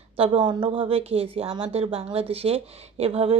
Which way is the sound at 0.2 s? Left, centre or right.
Right.